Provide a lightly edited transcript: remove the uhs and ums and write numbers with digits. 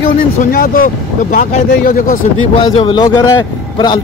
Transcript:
उन्हनि सुञातो त बाक़ाइदे इहो जेको सिंधी बॉयज़ जो व्लॉगर आहे, पर।